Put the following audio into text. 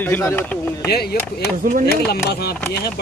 कई सारे बच्चे होंगे। ये एक लंबा सांप ये है।